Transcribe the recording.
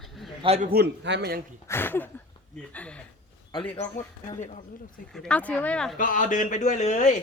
ทายไปพุ่นทายมายังผี เอาเลียดออกหมดเอาเลียดออกเร็วๆใส่เกลือ เอาถือไหมล่ะ ก็เอาเดินไปด้วยเลย